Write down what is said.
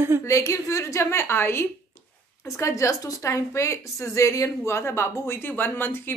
लेकिन फिर जब मैं आई, इसका जस्ट उस टाइम पे सिजेरियन हुआ था, बाबू हुई थी 1 मंथ की।